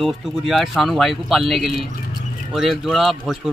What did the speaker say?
दोस्तों को दिया है शानू भाई को पालने के लिए, और एक जोड़ा भोजपुर।